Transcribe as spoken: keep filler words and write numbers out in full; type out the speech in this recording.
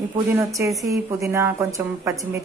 ఈ పుదీనా వచ్చేసి పుదీనా కొంచెం పచ్చిమిర్చి.